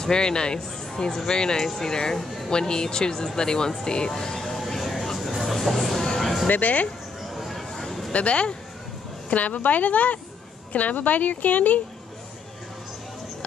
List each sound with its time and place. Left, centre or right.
0.0 s speech: centre
4.1 s vehicle: centre
5.4 s music: centre
6.1 s a sound: centre
6.5 s a woman's voice: left
7.2 s a sound: centre
8.1 s a woman's voice: left
9.3 s a woman's voice: left